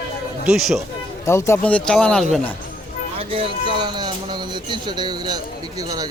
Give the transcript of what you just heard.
200। তাহলে তো আপনাদের চালান আসবে না। আগের চালানে মনে করেন যে 300 টাকা করে বিক্রি করা।